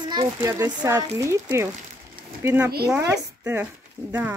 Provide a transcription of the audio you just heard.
По 50 літрів. Пінопласт, да.